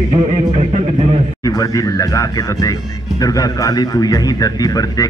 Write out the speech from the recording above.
जो एक गणतंत्र दिवस की वर्दी लगा के तो देख, दुर्गा काली तू यही धरती पर देख।